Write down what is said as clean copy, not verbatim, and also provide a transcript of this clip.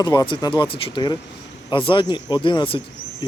20 на 24, а задні 11.